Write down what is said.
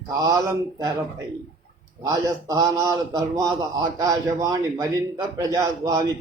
కాలం తెరపై. రాజస్థానాల తరువాత ఆకాశవాణి మరింత ప్రజాస్వామిక.